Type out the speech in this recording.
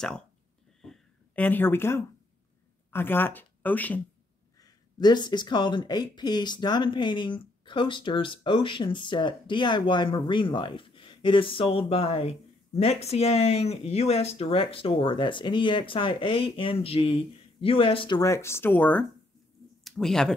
Sell. And here we go. I got Ocean. This is called an 8-piece diamond painting coasters ocean set DIY marine life. It is sold by Nexiang US Direct Store. That's Nexiang US Direct Store. We have a